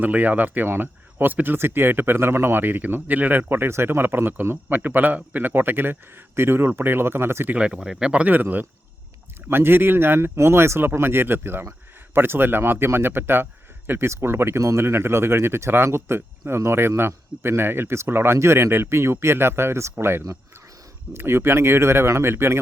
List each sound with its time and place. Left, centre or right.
0.0 s a man's voice: right
7.5 s a man's voice: centre; by 22.6 s right